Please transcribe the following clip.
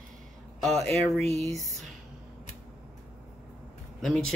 Aries. Let me check.